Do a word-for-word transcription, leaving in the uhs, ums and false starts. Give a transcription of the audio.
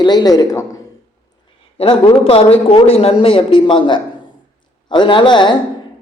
நிலையில் இருக்கும். ஏன்னா குரு பார்வை கோடி நன்மை அப்படிம்பாங்க. அதனால்.